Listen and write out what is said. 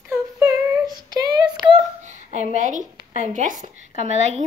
The first day of school. I'm ready. I'm dressed. Got my leggings.